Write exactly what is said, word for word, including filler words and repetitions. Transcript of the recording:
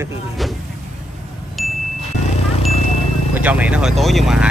Bên trong này nó hơi tối nhưng mà.